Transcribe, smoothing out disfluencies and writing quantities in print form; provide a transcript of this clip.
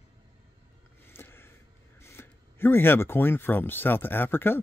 Here we have a coin from South Africa.